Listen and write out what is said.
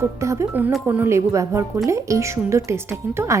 করতে হবে, অন্য কোনো লেবু ব্যবহার করলে এই সুন্দর টেস্টটা কিন্তু।